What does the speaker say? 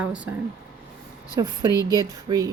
So, free, get free.